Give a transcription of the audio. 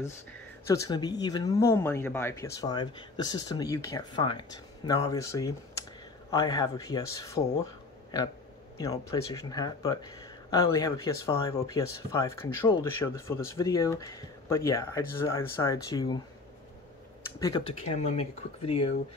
So it's going to be even more money to buy a PS5, the system that you can't find. Now, obviously, I have a PS4 and a, PlayStation hat, but I don't really have a PS5 or PS5 control to show for this video. But yeah, I decided to pick up the camera, make a quick video.